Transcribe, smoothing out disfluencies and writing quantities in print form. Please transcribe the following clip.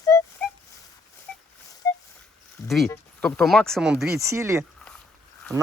Дві. Тобто максимум дві цілі.